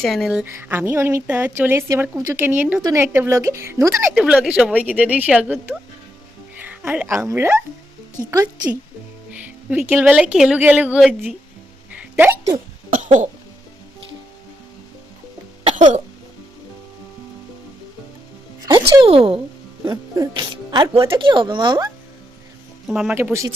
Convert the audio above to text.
Channel. আমি অনিমিতা চলে এসেছি আমার কুচুকে নিয়ে নতুন একটা ব্লগে। নতুন একটা ব্লগে সবাইকে জানাই স্বাগত। আর আমরা কি করছি? বিকেলবেলায় খেলু খেলু করছি, তাই তো? আচ্ছা, আর কত কি হবে মামা? মামাকে বসিয়েছি।